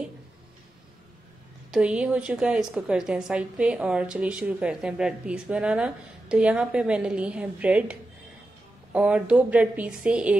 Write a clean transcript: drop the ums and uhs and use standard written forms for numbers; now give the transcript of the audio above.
तो ये हो चुका है, इसको करते हैं साइड पे और चलिए शुरू करते हैं ब्रेड पीस बनाना। तो यहाँ पे मैंने ली है ब्रेड और 2 ब्रेड पीस से एक।